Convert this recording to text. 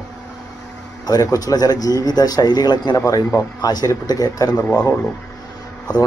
അവരെക്കുറിച്ചുള്ള ചില ജീവിത ശൈലികളൊക്കെ ഇങ്ങനെ പറയുമ്പോൾ ആശ്ചര്യപ്പെട്ട് കേൾക്കാൻ നിർവാഹമുള്ളൂ. അതുകൊണ്ട്.